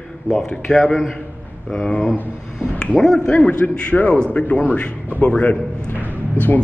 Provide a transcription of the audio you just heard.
Lofted cabin. One other thing we didn't show is the big dormers up overhead. This one's